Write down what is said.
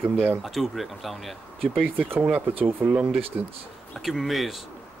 Them down? I do break them down, yeah. Do you beef the corn up at all for long distance? I give them maize.